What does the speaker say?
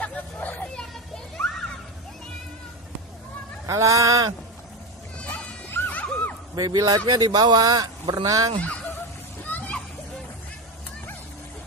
Alah. Baby life-nya dibawa berenang.